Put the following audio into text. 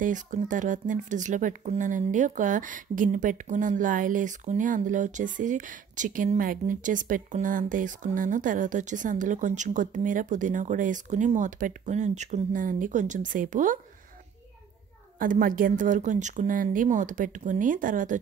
వేసుకున్న తర్వాత నేను ఫ్రిడ్జ్లో పెట్టుకున్నానండి. ఒక గిన్నె పెట్టుకుని అందులో ఆయిల్ వేసుకుని అందులో వచ్చేసి చికెన్ మ్యాగ్నేట్ చేసి పెట్టుకున్నదంతా వేసుకున్నాను. తర్వాత వచ్చేసి అందులో కొంచెం కొత్తిమీర పుదీనా కూడా వేసుకుని మూత పెట్టుకుని ఉంచుకుంటున్నానండి. కొంచెం సేపు అది మగ్గేంత వరకు ఉంచుకున్నానండి మూత పెట్టుకుని. తర్వాత.